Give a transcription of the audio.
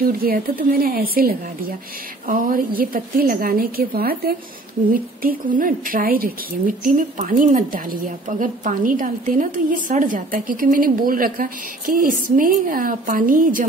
टूट गया था तो मैंने ऐसे लगा दिया। और ये पत्ती लगाने के बाद मिट्टी को ना ड्राई रखिए, मिट्टी में पानी मत डालिए आप। अगर पानी डालते हैं ना तो ये सड़ जाता है, क्योंकि मैंने बोल रखा कि इसमें पानी जमा।